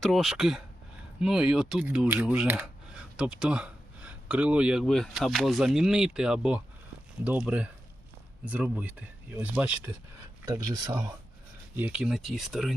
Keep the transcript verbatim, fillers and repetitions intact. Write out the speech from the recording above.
Трошки. Ну і отут дуже вже. Тобто крило якби або замінити, або добре зробити. І ось бачите, так же само, як і на тій стороні.